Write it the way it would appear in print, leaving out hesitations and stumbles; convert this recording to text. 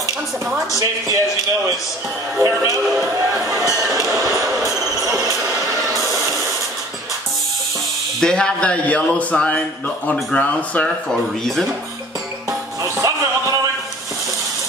Safety, as you know, is paramount. They have that yellow sign on the ground, sir, for a reason.